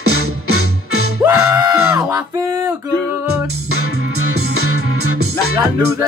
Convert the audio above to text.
Wow, I feel good. I knew that.